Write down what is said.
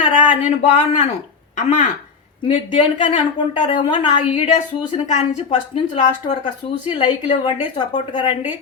నేను బాగున్నాను అమ్మా. మీరు దేనికని అనుకుంటారేమో, నా వీడియో చూసిన కానించి ఫస్ట్ నుంచి లాస్ట్ వరకు చూసి లైక్లు ఇవ్వండి, సపోర్ట్గా రండి.